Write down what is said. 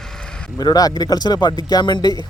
ഇവരുടെ അഗ്രികൾച്ചർ പഠിക്കാൻ വേണ്ടി.